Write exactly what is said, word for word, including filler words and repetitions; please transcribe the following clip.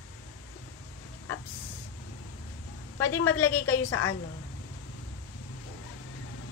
Ups. Pwedeng maglagay kayo sa ano.